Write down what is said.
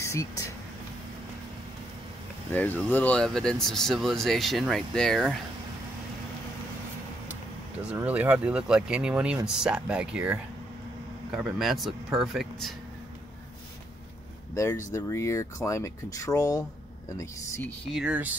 Seat. There's a little evidence of civilization right there. Doesn't really hardly look like anyone even sat back here. Carpet mats look perfect. There's the rear climate control and the seat heaters.